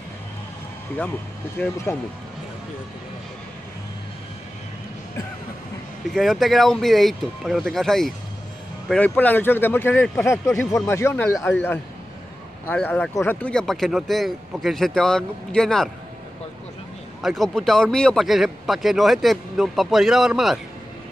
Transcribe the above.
Sigamos, ¿qué estás buscando? Y que yo te grabo un videíto para que lo tengas ahí. Pero hoy por la noche lo que tenemos que hacer es pasar toda esa información a la cosa tuya para que no te, porque se te va a llenar. Al computador mío para que no se te, no, para poder grabar más.